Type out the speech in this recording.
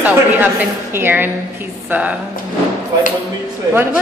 So we up in here in pizza. Like what Meek said. What?